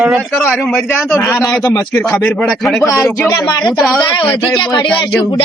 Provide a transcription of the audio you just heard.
કરો, હારે મરી જાય ને તો. ના ના, એ તો મશ્કરી ખબર પડે, ખડે ખબર પડે. મારે ધબકારા વધી ગયા ઘણી વાર શું.